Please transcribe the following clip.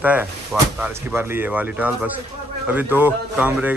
है टाल इसकी बार ली ये वाली टाल, बस अभी दो काम रह।